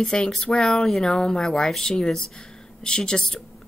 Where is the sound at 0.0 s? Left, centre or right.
Centre.